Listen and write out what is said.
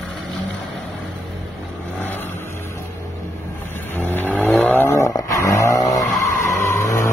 (no speech)